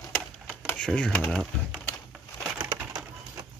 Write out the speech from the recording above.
Treasure hunt up.